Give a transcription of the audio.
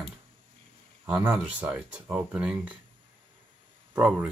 Another site opening, probably.